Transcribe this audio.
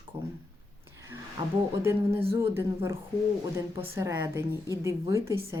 Або один внизу, один вверху, один посередині. І дивитися,